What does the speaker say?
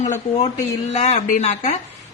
உங்களுக்கு ஓட்டு இல்லை அப்படின்னாக்க.